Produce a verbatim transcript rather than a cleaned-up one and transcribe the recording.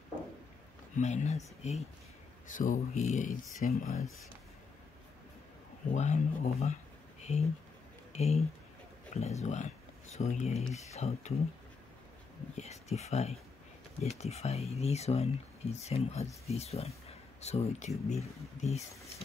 Minus a. So here is same as one over a, a plus one. So here is how to justify justify this one is same as this one, so it will be this.